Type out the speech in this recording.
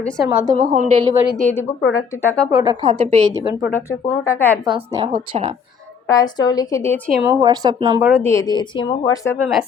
সার্ভিসের মাধ্যমে home delivery দিয়ে দিব। প্রোডাক্টের টাকা প্রোডাক্ট হাতে পেয়ে দিবেন। প্রোডাক্টের কোনো টাকা অ্যাডভান্স নেওয়া হচ্ছে না। প্রাইসটাও লিখে দিয়েছি, ইমো হোয়াটসঅ্যাপ নাম্বারও দিয়ে দিয়েছি। ইমো হোয়াটসঅ্যাপে।